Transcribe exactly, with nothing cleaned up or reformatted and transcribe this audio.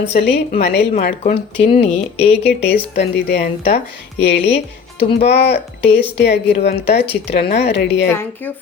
ಒಂದ್ಸಲಿ ಮನೇಲಿ ಮಾಡ್ಕೊಂಡು ತಿನ್ನಿ, ಹೇಗೆ ಟೇಸ್ಟ್ ಬಂದಿದೆ ಅಂತ ಹೇಳಿ. ತುಂಬ ಟೇಸ್ಟಿಯಾಗಿರುವಂಥ ಚಿತ್ರಾನ್ನ ರೆಡಿಯಾಗಿ. Thank you.